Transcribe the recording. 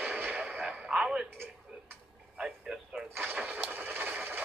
I was racist. I just started.